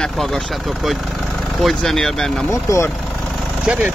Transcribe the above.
Meghallgassátok, hogy hogy zenél benne a motor. Cseréltünk.